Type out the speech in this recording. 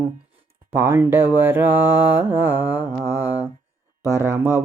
ಪಾಂಡವರ ಪರಮ.